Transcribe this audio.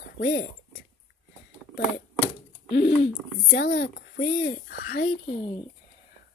Quit. But, Zella, quit hiding.